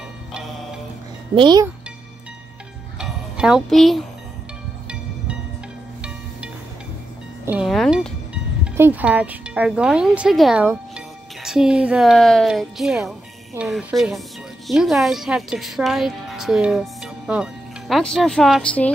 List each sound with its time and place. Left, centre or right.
1.3 s speech: centre
3.0 s music: centre
7.4 s a woman's voice: centre